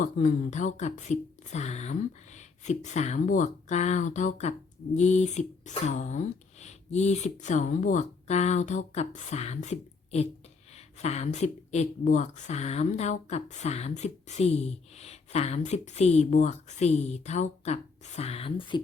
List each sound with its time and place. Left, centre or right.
0.0 s a woman's voice: left